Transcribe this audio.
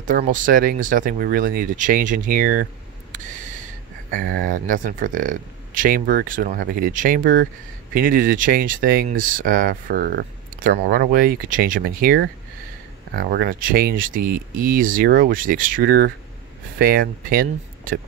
Thermal settings, nothing we really need to change in here. Nothing for the chamber because we don't have a heated chamber. If you needed to change things for thermal runaway, you could change them in here. We're going to change the E0, which is the extruder fan pin, to